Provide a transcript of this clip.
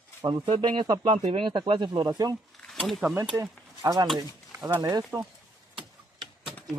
Cuando ustedes ven esta planta y ven esta clase de floración, únicamente háganle esto y